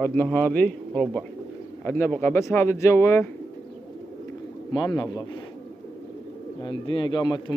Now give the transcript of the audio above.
عندنا هذه ربع، عندنا بقى بس هذا الجو ما منظف، يعني الدنيا قامت.